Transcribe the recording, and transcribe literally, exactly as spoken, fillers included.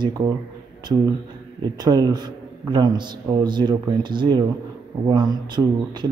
Equal to twelve grams or zero point zero one two.